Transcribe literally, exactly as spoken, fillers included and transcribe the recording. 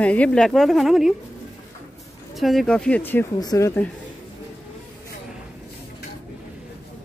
ये ब्लैक वाला दिखाना मरियम। अच्छा जी, काफ़ी अच्छे खूबसूरत हैं।